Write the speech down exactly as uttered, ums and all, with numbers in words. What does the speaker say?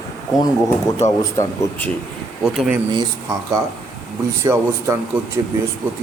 কোন গ্রহ কোথায় অবস্থান করছে। প্রথমে মেষ ফাঁকা, বৃষে অবস্থান করছে বৃহস্পতি।